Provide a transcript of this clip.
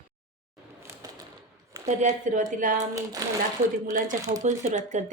तर यात सुरुवातीला मी तुम्हाला दाखवते, मुलांच्या खाऊ पण सुरुवात करते.